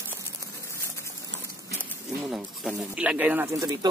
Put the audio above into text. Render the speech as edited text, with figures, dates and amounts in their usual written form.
Imo lang panin. Ilagay na natin to dito.